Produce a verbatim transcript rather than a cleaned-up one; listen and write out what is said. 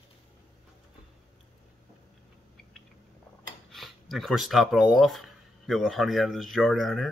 And of course, to top it all off, get a little honey out of this jar down here.